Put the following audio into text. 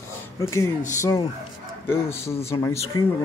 Okay, so this is some ice cream. We're